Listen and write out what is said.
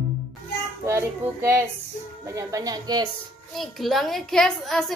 2000 guys, banyak-banyak guys. Ini gelangnya guys, hasil.